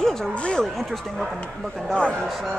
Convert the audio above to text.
He is a really interesting looking dog. He's